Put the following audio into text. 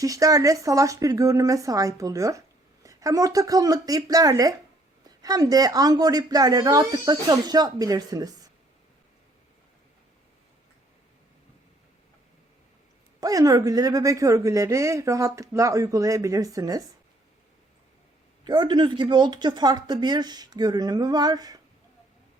Şişlerle salaş bir görünüme sahip oluyor. Hem orta kalınlıklı iplerle hem de angora iplerle rahatlıkla çalışabilirsiniz. Bayan örgüleri, bebek örgüleri rahatlıkla uygulayabilirsiniz. Gördüğünüz gibi oldukça farklı bir görünümü var.